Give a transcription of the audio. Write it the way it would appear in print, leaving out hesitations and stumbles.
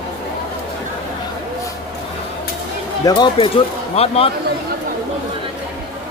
เดี๋ยวเขาเปลี่ยนชุดมอสมอส